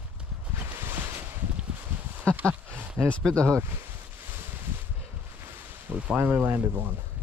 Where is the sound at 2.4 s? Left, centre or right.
Right.